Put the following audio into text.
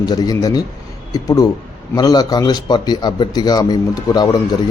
జరిగిందని, ఇప్పుడు మరలా కాంగ్రెస్ పార్టీ అభ్యర్థిగా మీ ముందుకు రావడం జరిగింది.